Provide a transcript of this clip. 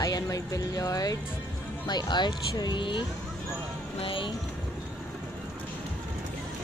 Ayan, may billiards, may archery, may